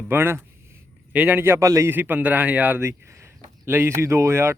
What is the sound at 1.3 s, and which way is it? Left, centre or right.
Speech, right.